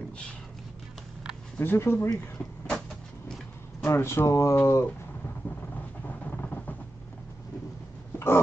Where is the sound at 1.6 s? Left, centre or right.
Left.